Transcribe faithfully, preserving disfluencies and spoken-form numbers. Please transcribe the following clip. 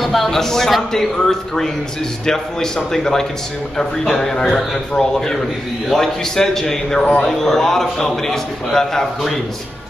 About yours. Asante Earth Greens is definitely something that I consume every day and I recommend for all of you. And like you said, Jane, there are a lot of companies that have greens.